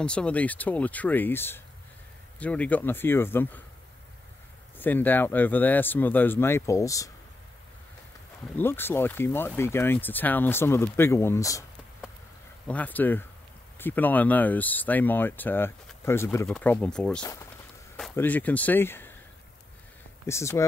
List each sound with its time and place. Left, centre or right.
0.0 s speech: centre
4.7 s speech: centre
8.5 s speech: centre
12.6 s speech: centre
20.2 s speech: centre